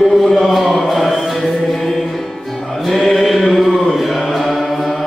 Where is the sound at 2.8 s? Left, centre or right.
Centre.